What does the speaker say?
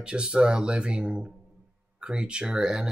Just a living creature, and